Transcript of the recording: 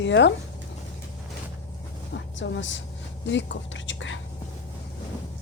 Це у нас дві ковдрочки.